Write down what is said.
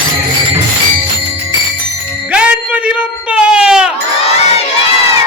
Ganpati Bappa.